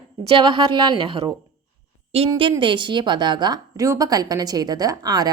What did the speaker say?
Jawaharlal Nehru. Indian ദേശീയ പതാക രൂപകൽപ്പന ചെയ്തത് ആരാണ്?